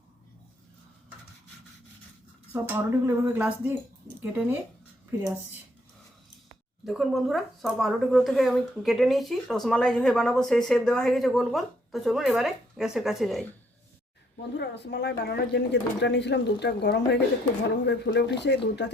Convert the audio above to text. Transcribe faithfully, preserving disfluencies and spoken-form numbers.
সব পাউরুটিগুলো এভাবে গ্লাস দিয়ে কেটে নিয়ে ফিরে আসছি। দেখুন বন্ধুরা, সব পাউরুটিগুলো থেকে আমি কেটে নিয়েছি। রসমালাই যেভাবে বানাবো সেই শেপ দেওয়া হয়ে গেছে গোল গোল। তো চলুন এবারে গ্যাসের কাছে যাই। বন্ধুরা, রসমালাই বানানোর জন্য যে দুধটা নিয়েছিলাম, দুধটা গরম হয়ে গেছে, খুব ভালোভাবে ফুলে উঠেছে। দুধটা।